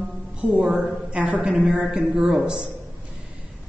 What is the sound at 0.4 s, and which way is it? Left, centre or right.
A man's voice, centre.